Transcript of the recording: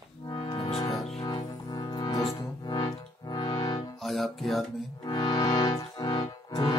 नमस्कार दोस्तों, आज आपकी याद में।